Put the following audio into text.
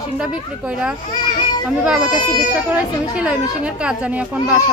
মেশিনটা বিক্রি কইরা আমি বাবাকে চিকিৎসা করাইছি। আমি সেলাই মেশিনের কাজ জানি, এখন বাসা।